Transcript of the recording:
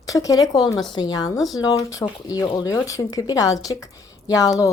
Çökelek olmasın yalnız. Lor çok iyi oluyor çünkü birazcık yağlı.